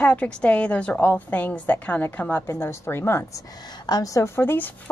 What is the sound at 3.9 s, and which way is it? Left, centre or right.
Speech, left.